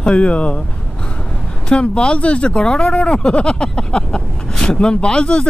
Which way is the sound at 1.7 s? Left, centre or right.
Centre.